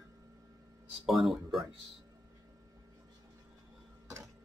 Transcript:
Spinal Embrace.